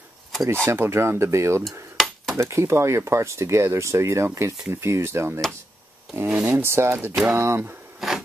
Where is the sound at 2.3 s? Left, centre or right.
Right.